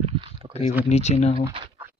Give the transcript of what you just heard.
कहीं वो नीचे ना हो।